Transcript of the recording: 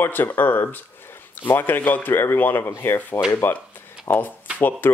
Sorts of herbs. I'm not going to go through every one of them here for you, but I'll flip through.